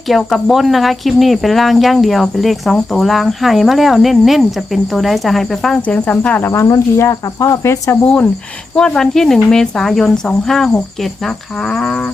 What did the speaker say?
เกี่ยวกับบนนะคะ คลิปนี้เป็นล่างอย่างเดียวเป็นเลข2ตัวล่างให้มาแล้วเน้นๆจะเป็นตัวใดจะให้ไปฟังเสียงสัมภาษณ์ระหว่างนนทิยากับพ่อเพชรบูรณ์งวดวันที่ 1 เมษายน 2567 นะคะ